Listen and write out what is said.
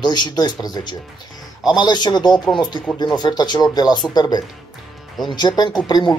2 și 12. Am ales cele două pronosticuri din oferta celor de la Superbet. Începem cu primul.